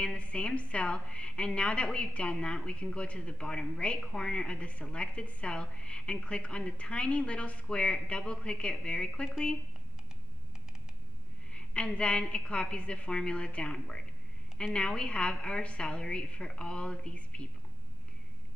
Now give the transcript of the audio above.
In the same cell, and now that we've done that, we can go to the bottom right corner of the selected cell and click on the tiny little square, double click it very quickly, and then it copies the formula downward. And now we have our salary for all of these people.